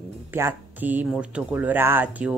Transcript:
Piatti molto colorati o